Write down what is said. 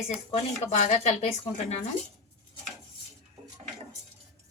వేసేసుకొని ఇంకా బాగా కలిపేసుకుంటున్నాను.